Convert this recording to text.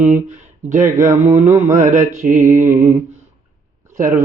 జగమును మరచి.